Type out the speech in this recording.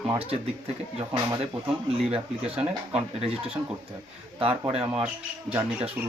মার্চের দিক থেকে, যখন আমাদের প্রথম লিভ অ্যাপ্লিকেশানে রেজিস্ট্রেশন করতে হয়। তারপরে আমার জার্নিটা শুরু।